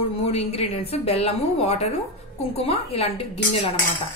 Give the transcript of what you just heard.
మూడు ఇంగ్రీడియంట్స్: బెల్లము, వాటరు, కుంకుమ, ఇలాంటి గిన్నెలు అనమాట.